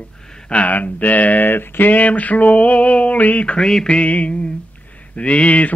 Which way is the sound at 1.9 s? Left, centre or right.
Left.